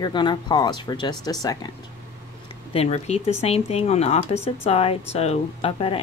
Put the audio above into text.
You're going to pause for just a second. Then repeat the same thing on the opposite side. So up at an